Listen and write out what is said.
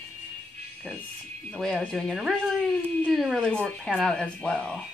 Because the way I was doing it originally didn't really pan out as well.